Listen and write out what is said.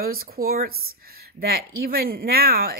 Rose quartz that even now,